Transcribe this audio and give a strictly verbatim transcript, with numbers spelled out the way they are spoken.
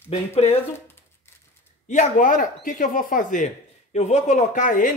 Bem preso. E agora, o que que eu vou fazer? Eu vou colocar ele.